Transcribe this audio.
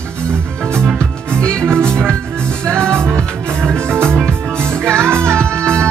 Evening spreads itself against the sky.